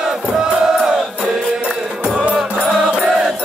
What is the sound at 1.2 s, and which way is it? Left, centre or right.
Music, right.